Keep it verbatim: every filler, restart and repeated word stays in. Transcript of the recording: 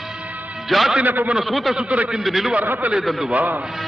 జాతి నెపమున సూత సుతుర కింద నిలువ అర్హత లేదందువా?